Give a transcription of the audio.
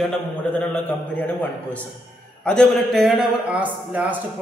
മൂലധനമുള്ള കമ്പനിയാണ് one person. അതേപോലെ turn over as last.